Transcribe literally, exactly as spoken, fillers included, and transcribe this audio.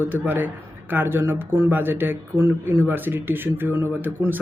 হতে পারে, কার জন্য কোন বাজেটে, কোন ইউনিভার্সিটির টিউশন ফি অনুপাতে কোন।